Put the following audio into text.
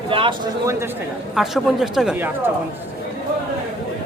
850 টাকা। 850 টাকা। 850।